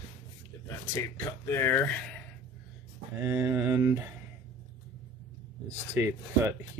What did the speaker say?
Get that tape cut there. And this tape cut